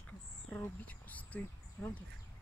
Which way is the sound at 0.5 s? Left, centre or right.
Centre.